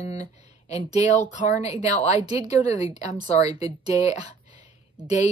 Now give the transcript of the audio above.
And Dale Carnegie. Now, I did go to the, I'm sorry, the Day.